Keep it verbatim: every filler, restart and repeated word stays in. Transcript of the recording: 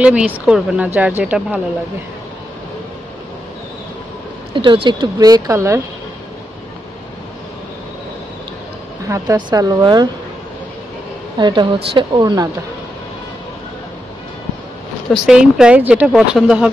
Miss করবে না, যার যেটা ভালো লাগে। এটা হচ্ছে একটু গ্রে কালার, হাতা সালোয়ার, আর এটা হচ্ছে ওড়নাটা। তো সেম প্রাইস, যেটা পছন্দ হবে।